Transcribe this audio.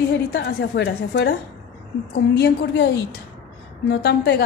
Ligerita hacia afuera, con bien curviadita, no tan pegada.